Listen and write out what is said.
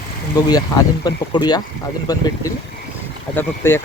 बघूया, अजून पण पकडूया, अजून पण भेटतील. आता फक्त एक.